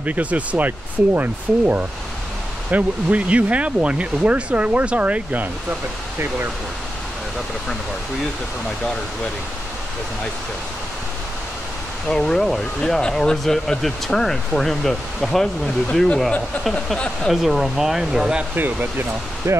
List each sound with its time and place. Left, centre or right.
0.0 s speech: right
12.1 s speech: centre
17.3 s speech: centre
18.5 s speech: right